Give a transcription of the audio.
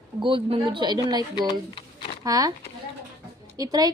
Gold man gud siya. I don't like gold. Ha? I-try.